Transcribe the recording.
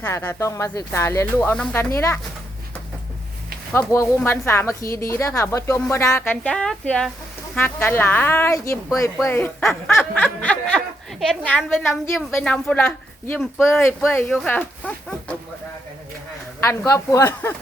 ค่ะก็ต้องมาศึกษาเรียนรู้เอาน้ำกันนี้ละ ครอบครัวคุมพันษามาขีดีเด้อค่ะบ่จมบ่ดากันจ้าเถื่อฮักกันหลายยิ้มเปื่อยเปื่อย เฮ็ดงานไปนำยิ้มไปนำพุ่นละยิ้มเปื่อยเปื่อยอยู่ค่ะ อันครอบครัว